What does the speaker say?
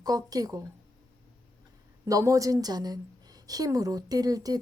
꺾이고 넘어진 자는 힘으로 띠를.